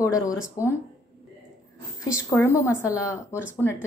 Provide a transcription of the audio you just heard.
Powder 1 spoon, fish குழம்பு masala 1 spoon எடுத்து.